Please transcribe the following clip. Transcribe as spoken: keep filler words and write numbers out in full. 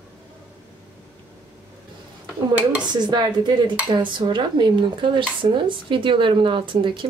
Umarım sizler de denedikten sonra memnun kalırsınız. Videolarımın altındaki